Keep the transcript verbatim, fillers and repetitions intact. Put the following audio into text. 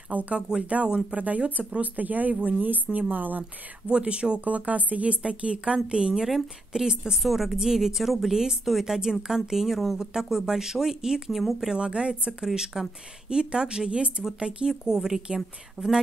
Алкоголь, да, он продается, просто я его не снимала. Вот еще около кассы есть такие контейнеры, триста сорок девять рублей стоит один контейнер, он вот такой большой, и к нему прилагается крышка. И также есть вот такие коврики. В